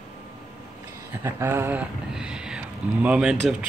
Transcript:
Moment of